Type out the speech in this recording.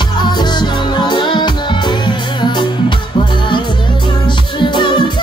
Oh, no, no, no, no, no. But I did not choose.